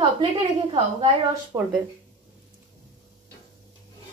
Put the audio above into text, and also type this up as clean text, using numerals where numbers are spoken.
খাও, প্লেটে রেখে খাও, গায়ে রস পড়বে।